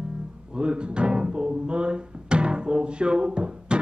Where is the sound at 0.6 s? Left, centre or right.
Right.